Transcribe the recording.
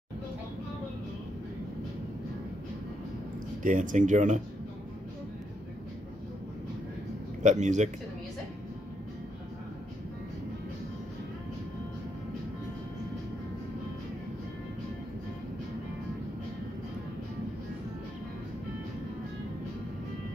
Dancing, Jonah? That music? To the music?